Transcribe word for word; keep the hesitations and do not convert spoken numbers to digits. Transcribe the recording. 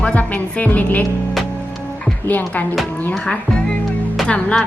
ก็จะเป็นเส้นเล็กๆ เรียงกันอยู่อย่างนี้นะคะ สำหรับ